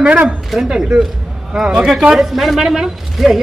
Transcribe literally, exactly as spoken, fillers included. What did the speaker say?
Madam front అండి. Okay cut. Madam madam madam.